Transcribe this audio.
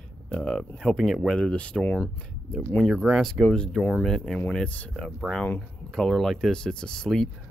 Helping it weather the storm. When your grass goes dormant and when it's a brown color like this, it's asleep.